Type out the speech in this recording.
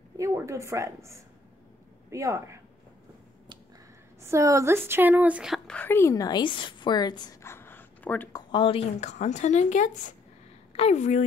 Yeah, we're good friends. We are. So this channel is pretty nice for the quality and content it gets. I really